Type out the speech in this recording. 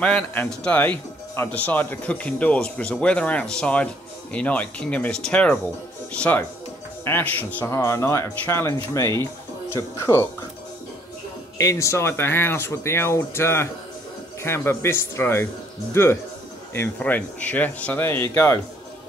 Man, and today I've decided to cook indoors because the weather outside the United Kingdom is terrible. So, Ash and Sahara Knight have challenged me to cook inside the house with the old Kambo Bistro 2 in French. Yeah? So there you go.